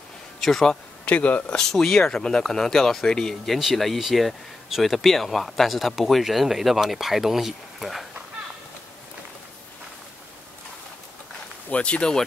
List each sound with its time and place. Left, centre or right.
0.4 s speech: centre
1.0 s speech: left
1.6 s speech: centre
3.5 s speech: centre
11.7 s speech: left